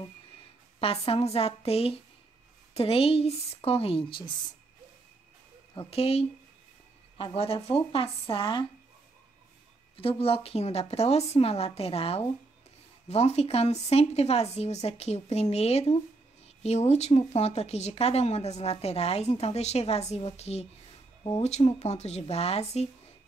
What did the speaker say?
Passamos a ter 3 correntes, ok? Agora, vou passar do bloquinho da próxima lateral. Vão ficando sempre vazios aqui o primeiro e o último ponto aqui de cada uma das laterais. Então, deixei vazio aqui o último ponto de base.